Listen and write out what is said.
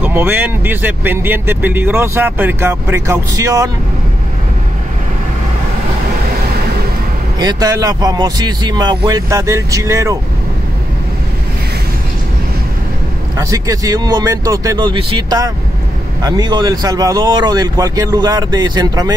Como ven, dice pendiente peligrosa, precaución. Esta es la famosísima Vuelta del Chilero. Así que si un momento usted nos visita, amigo del Salvador o de cualquier lugar de Centroamérica,